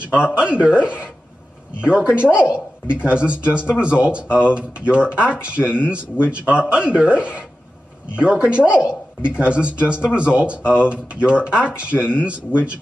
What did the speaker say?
Are under your control, because it's just the result of your actions which are under your control. Because it's just the result of your actions which